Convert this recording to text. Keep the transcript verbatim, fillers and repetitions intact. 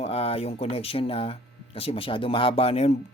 Uh, yung connection na kasi masyado mahaba na yun.